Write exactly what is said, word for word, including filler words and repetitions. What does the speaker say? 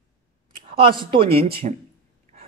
二十多年前。